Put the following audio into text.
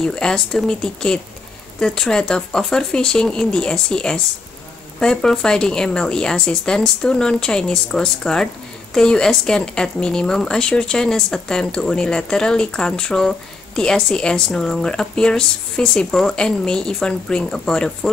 U.S. to mitigate the threat of overfishing in the SCS. By providing MLE assistance to non-Chinese Coast Guard, the U.S. can at minimum assure China's attempt to unilaterally control the SCS no longer appears feasible and may even bring about a full